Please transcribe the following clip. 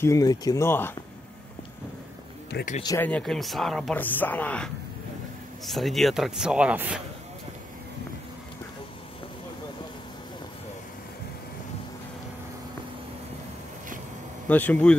Активное кино. Приключения комиссара Барзана среди аттракционов. В общем, будет.